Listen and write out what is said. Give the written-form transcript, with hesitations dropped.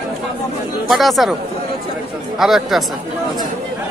কটা আছে? আরো একটা আছে। আচ্ছা।